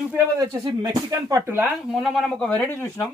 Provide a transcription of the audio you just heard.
చూపించబోయేది వచ్చేసి మెక్సికన్ పట్టులా. మొన్న మనం ఒక వెరైటీ చూసినాం.